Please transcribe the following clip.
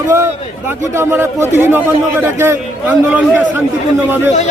বাকিটা আমরা প্রতিদিন নবান্নকে রেখে আন্দোলনকে শান্তিপূর্ণভাবে।